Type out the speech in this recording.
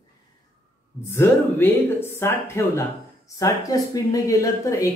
जर वेग 60 ठेवला, 60च्या स्पीडने गेलं तर.